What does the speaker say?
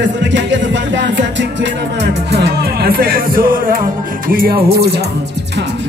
So they can't get up and dance and think to any man. I said for so long, we are hold on.